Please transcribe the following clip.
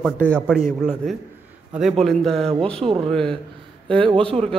பட்டு அப்படியே உள்ளது. அதே போல் இந்த ஓசூருக்கு.